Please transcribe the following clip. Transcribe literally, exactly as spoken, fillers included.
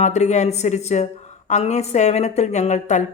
മാതൃക അനുസരിച്ച് അങ്ങേ സേവനത്തിൽ ഞങ്ങൾ.